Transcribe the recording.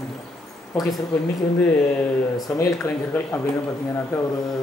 okay sir, இப்போ இன்றைக்கி வந்து சமையல் கலைஞர்கள் அப்படின்னு பார்த்தீங்கன்னாக்கா ஒரு